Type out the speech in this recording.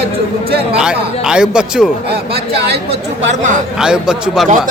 বুঝছেন? আয়ুব বাচ্চু। হ্যাঁ, বাচ্চা আইয়ুব বাচ্চু বার্মা। আয়ুব বাচ্চু বার্মা।